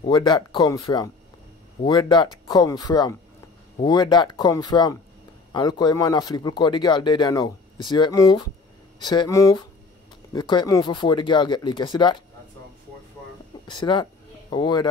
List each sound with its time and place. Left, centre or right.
0.0 s speech: centre
13.7 s speech: centre